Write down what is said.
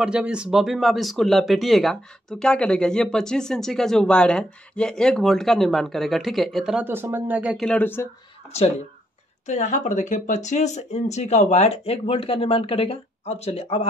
पर जब इस बॉबिन में आप इसको लपेटिएगा तो क्या करेगा, ये 25 इंची का जो वायर है ये 1 वोल्ट का निर्माण करेगा, ठीक है। इतना तो समझ में आ गया क्लियर रूप से। चलिए तो यहाँ पर देखिए 25 इंची का वायर 1 वोल्ट का निर्माण करेगा। अब चलिए अब।